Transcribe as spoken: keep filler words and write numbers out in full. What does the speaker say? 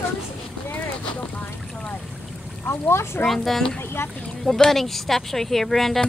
Throw this in there if you don't mind. So like, I'll wash it off, Brandon. But you have to use it. We're building steps right here, Brandon.